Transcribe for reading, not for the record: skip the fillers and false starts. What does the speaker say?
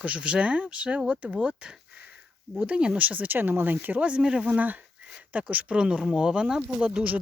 Також вже от-от буде. Ні, ну ще, звичайно, маленькі розміри, вона також пронормована була дуже.